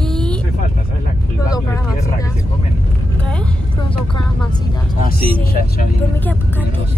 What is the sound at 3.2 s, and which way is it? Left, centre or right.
Vehicle, centre.